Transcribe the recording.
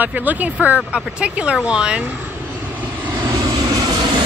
If you're looking for a particular one,